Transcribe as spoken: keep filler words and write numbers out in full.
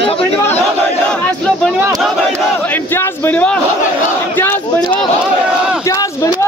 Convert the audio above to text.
बनिवा Imtiaz बनिवा Imtiaz बनिवा Imtiaz बनिवा।